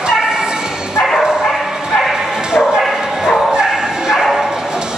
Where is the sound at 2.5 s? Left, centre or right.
Centre.